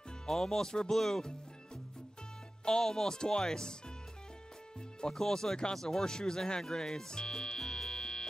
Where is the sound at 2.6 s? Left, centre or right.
Centre.